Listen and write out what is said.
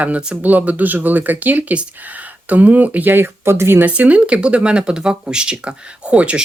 Це була би дуже велика кількість, тому я їх по дві насінинки, буде в мене по два кущика. Хочу,